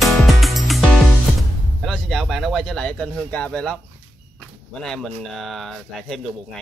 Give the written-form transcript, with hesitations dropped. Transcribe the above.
Hello, xin chào các bạn đã quay trở lại kênh Hương Ca Vlog. Bữa nay mình lại thêm được một ngày.